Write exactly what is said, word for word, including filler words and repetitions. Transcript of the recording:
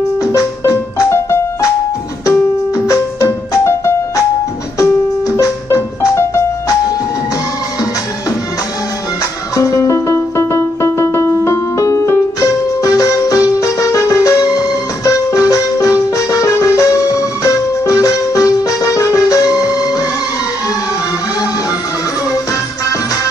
(no speech)